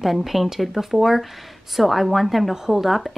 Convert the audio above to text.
been painted before, so I want them to hold up.